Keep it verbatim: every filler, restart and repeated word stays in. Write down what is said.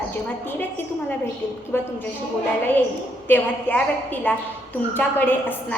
जेव्हा ती व्यक्ती तुम्हाला भेटेल किंवा तुमच्याशी बोलायला येईल, तेव्हा त्या व्यक्तीला तुमच्याकडे असणार.